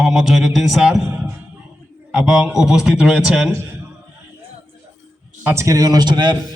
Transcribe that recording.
Mohammad Zahiruddin sir এবং উপস্থিত রয়েছেন আজকের এই অনুষ্ঠানের।